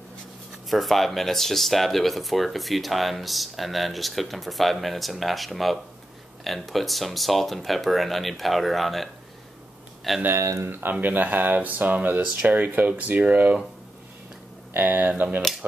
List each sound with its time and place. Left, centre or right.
0.7 s speech: centre
10.3 s speech: right
10.7 s speech: right
14.8 s speech: right